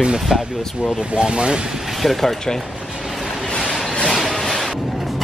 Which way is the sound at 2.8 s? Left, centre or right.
Centre.